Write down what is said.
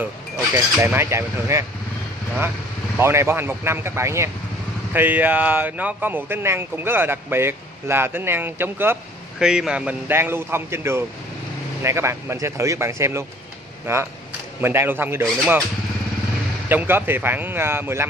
Ok, đề máy chạy bình thường ha. Đó, bộ này bảo hành 1 năm các bạn nha. Thì nó có một tính năng cũng rất là đặc biệt là tính năng chống cớp khi mà mình đang lưu thông trên đường. Này các bạn, mình sẽ thử cho các bạn xem luôn. Đó, mình đang lưu thông trên đường đúng không? Chống cớp thì khoảng 15.